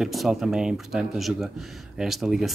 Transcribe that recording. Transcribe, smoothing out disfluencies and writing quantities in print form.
Pessoal também é importante, ajuda a esta ligação.